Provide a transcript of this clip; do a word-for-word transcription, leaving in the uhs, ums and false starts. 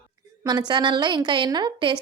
మన ఛానల్లో ఇంకా ఎన్నో టేస్ట్.